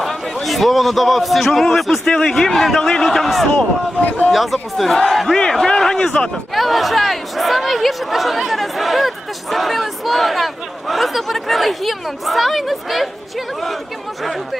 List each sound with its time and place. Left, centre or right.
0.4 s a man's voice: centre
6.5 s speech: centre